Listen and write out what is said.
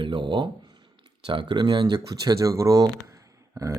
자, 그러면 이제 구체적으로